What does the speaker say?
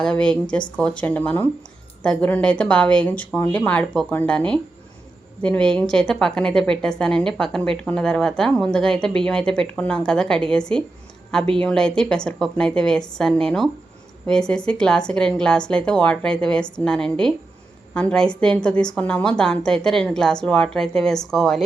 వేగించేసుకోవచ్చండి మనం. దగ్గరుండి అయితే బాగా వేగించుకోండి మాడిపోకుండానే. దీన్ని వేగించి అయితే పక్కనైతే పెట్టేస్తానండి. పక్కన పెట్టుకున్న తర్వాత ముందుగా అయితే బియ్యం అయితే పెట్టుకున్నాం కదా కడిగేసి, ఆ బియ్యంలో అయితే పెసరపప్పును అయితే వేస్తాను నేను. వేసేసి గ్లాసుకి 2 గ్లాసులు అయితే వాటర్ అయితే వేస్తున్నానండి. మనం రైస్ దేంతో తీసుకున్నామో దాంతో అయితే 2 గ్లాసులు వాటర్ అయితే వేసుకోవాలి.